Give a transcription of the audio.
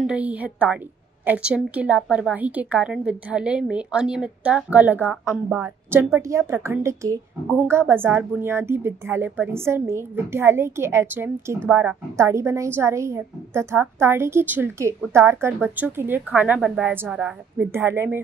रही है ताड़ी। एचएम के लापरवाही के कारण विद्यालय में अनियमितता का लगा अंबार। चनपटिया प्रखंड के घोंघा बाजार बुनियादी विद्यालय परिसर में विद्यालय के एचएम के द्वारा ताड़ी बनाई जा रही है तथा ताड़ी के छिलके उतार कर बच्चों के लिए खाना बनवाया जा रहा है। विद्यालय में।